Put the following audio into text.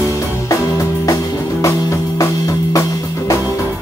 (no speech)